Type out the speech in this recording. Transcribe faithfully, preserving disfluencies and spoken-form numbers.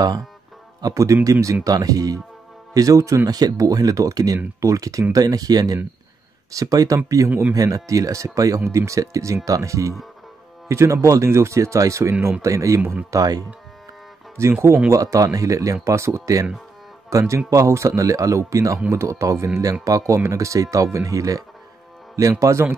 Apudim dim jing tan hi. Hi zo chun a het bu hin le do kinin tol ki thing dai na hianin sipai tampi hung um hen ati le sipai ahung dim set ki jing tan hi. Hi chun a bol ding zo si chai so in nom ta in ai mu hun tai. Jing khu hong wa tan hi le leng pa su ten kan jing pa ho sat na le alo pina hung ma do tawin leng pa ko min aga sei tawin hi le leng pa jong.